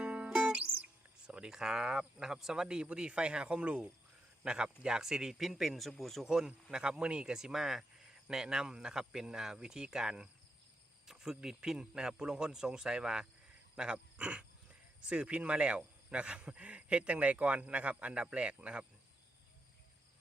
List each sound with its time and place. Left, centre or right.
0.0 s music: right
1.3 s speech: centre
6.2 s speech: centre